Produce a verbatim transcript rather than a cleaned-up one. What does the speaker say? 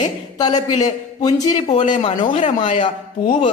തലപ്പിലെ പുഞ്ചിരി പോലെ മനോഹരമായ പൂവ്.